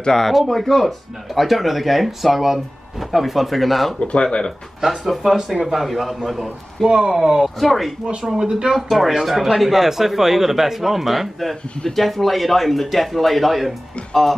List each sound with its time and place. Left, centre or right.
0.0 s speech: centre
4.0 s speech: left
4.8 s speech: centre
6.9 s speech: centre
7.5 s speech: centre
8.2 s speech: centre